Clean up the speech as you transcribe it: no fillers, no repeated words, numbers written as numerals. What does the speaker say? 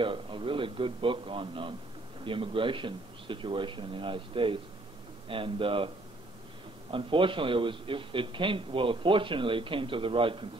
A really good book on the immigration situation in the United States, and unfortunately it came, well, fortunately it came to the right conclusion.